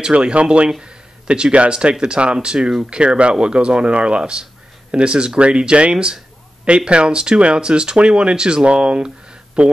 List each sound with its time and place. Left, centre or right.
0.0 s speech: right
0.7 s speech: centre